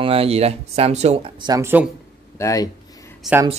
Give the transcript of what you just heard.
Gì đây? Samsung đây. Samsung.